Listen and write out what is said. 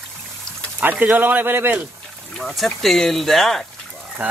আজকে জল আমার অ্যাভেলেবেল। মাছের তেল দেখ।